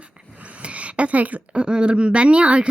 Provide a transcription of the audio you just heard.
Evet arkadaşlar, ben niye arka